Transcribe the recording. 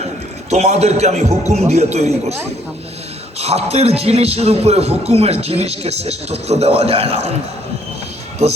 তোমাদেরকে আমি হুকুম দিয়ে তৈরি করছি। হাতের জিনিসের উপরে হুকুমের জিনিসকে শ্রেষ্ঠত্ব দেওয়া যায় না। তো।